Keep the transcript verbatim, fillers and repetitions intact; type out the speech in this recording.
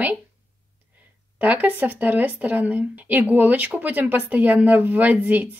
так и со второй стороны. Иголочку будем постоянно вводить.